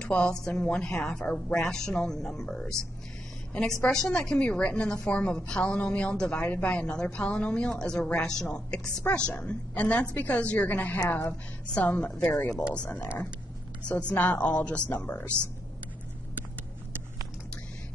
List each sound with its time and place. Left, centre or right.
0.0 s a woman's voice: centre
3.8 s a woman's voice: centre